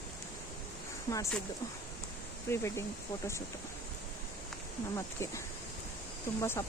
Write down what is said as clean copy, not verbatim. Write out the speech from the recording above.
ಮಾಡಿಸಿದ್ದು pre wedding photoshoot. ನಮ್ಮ ಅತ್ತಿಗೆ ತುಂಬ.